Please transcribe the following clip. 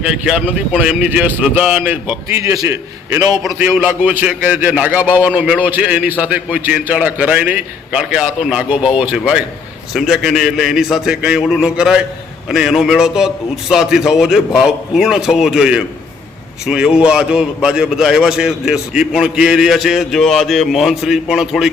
કંઈ ખ્યાલ નથી, પણ એમની જે શ્રદ્ધા અને ભક્તિ જે છે એના ઉપરથી એવું લાગવું છે કે જે નાગા બાવાનો મેળો છે એની સાથે કોઈ ચેનચાળા કરાય નહીં, કારણ કે આ તો નાગો બાવો છે ભાઈ, સમજ્યા કે નહીં? એટલે એની સાથે કંઈ ઓલું ન કરાય અને એનો મેળો તો ઉત્સાહથી થવો જોઈએ, ભાવપૂર્ણ થવો જોઈએ. શું એવું આ જો આજે બધા આવ્યા છે જે એ પણ કહી રહ્યા છે, જો આજે મહંતશ્રી પણ થોડીક.